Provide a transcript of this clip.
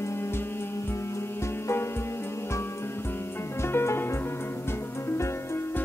(no speech)